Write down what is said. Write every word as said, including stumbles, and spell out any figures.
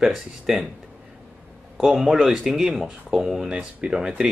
Persistente. ¿Cómo lo distinguimos? Con una espirometría.